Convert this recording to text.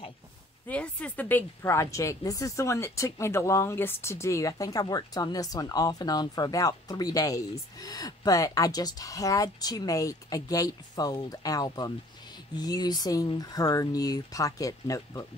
Okay, this is the big project. This is the one that took me the longest to do. I think I worked on this one off and on for about 3 days. But I just had to make a gatefold album using her new pocket notebook.